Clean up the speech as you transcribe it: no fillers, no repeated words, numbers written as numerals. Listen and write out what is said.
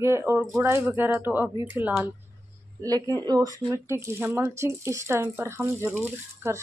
और गुड़ाई वगैरह तो अभी फ़िलहाल, लेकिन उस मिट्टी की है मल्चिंग इस टाइम पर हम ज़रूर कर।